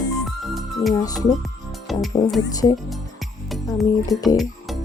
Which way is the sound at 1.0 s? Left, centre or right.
Centre.